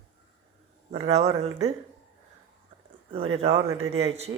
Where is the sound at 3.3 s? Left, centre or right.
Right.